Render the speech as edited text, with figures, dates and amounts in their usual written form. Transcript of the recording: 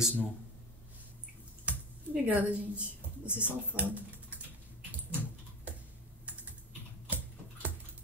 Isso não. Obrigada, gente. Vocês são foda.